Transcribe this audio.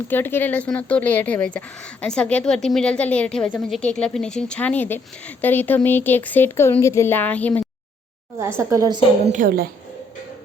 Cut केलेला असतो ना, तो लेअर ठेवायचा आणि सगळ्यात वरती मिडलचा लेअर ठेवायचा, म्हणजे केकला फिनिशिंग छान येते. तर इथं मी केक सेट करून घेतलेला आहे, म्हणजे असा कलर सांडून ठेवला आहे.